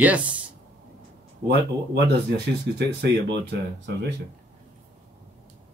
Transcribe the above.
Yes. What does Nyashinski say about salvation?